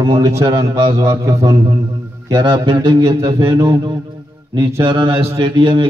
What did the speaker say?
منگچر آن بھاز واقف ان کہ ہرا بلڈنگ ءِ تفینو، نی چار ئنا اسٹیڈیم ءِ۔